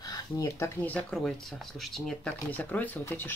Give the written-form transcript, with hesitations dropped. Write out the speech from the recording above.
Нет, так не закроется. Слушайте, нет, так не закроется. Вот эти